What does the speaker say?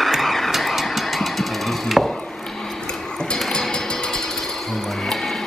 And this is from my